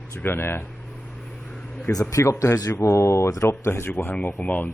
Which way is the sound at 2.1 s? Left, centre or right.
Left.